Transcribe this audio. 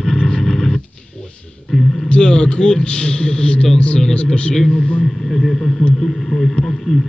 Так, вот станции у нас пошли. Ezért azt mondtuk, hogy aki